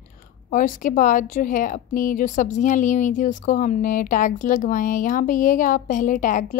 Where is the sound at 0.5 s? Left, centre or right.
Left.